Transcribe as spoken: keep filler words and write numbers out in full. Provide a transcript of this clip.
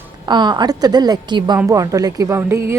അടുത്തത് lucky bamboo ആണ് കേട്ടോ. ലക്കി ബാമ്പിന്റെ ഈ.